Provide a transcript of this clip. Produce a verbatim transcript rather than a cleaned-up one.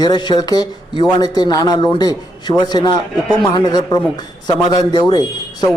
धीरज शेळके, युवा नेते नाना लोंढे, शिवसेना उपमहानगर प्रमुख समाधान देवरे, सौ.